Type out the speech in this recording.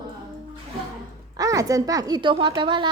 真棒！一朵花แปลว่าอะไร